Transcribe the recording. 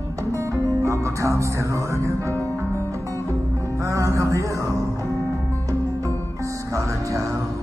Uncle Tom's still working for Uncle Bill. Scarlet Town.